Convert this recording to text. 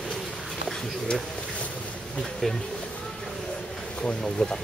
Ich bin going over that.